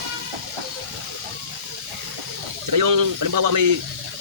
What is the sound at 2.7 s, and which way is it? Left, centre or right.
Speech, right.